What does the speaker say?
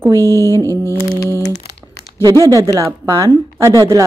Queen ini. Jadi ada 8.